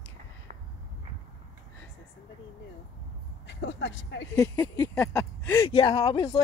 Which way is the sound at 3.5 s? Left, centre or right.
Left.